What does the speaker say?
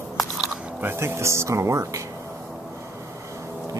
But I think this is going to work.